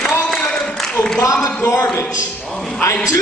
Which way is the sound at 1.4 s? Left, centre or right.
Left.